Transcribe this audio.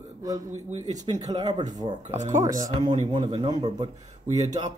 Well, it's been collaborative work. Of course. I'm only one of a number, but we adopt.